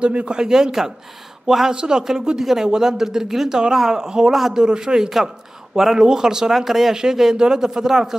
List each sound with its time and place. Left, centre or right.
0.0 s a man's voice: right